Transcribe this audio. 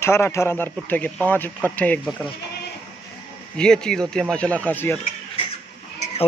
18-18 हज़ार पुट्ठे के, 5 पट्ठे एक बकरा। ये चीज़ होती है माशाल्लाह खासियत।